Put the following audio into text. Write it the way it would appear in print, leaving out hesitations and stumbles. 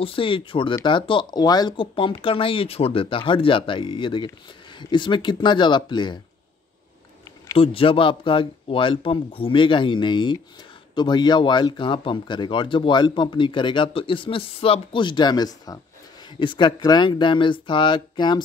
उससे ये छोड़ देता है, तो ऑयल को पंप करना ही ये छोड़ देता है, हट जाता है ये। देखिए इसमें कितना ज़्यादा प्ले है। तो जब आपका ऑयल पंप घूमेगा ही नहीं तो भैया ऑयल कहाँ पंप करेगा, और जब ऑयल पंप नहीं करेगा तो इसमें सब कुछ डैमेज था, इसका क्रैंक डैमेज था, कैम।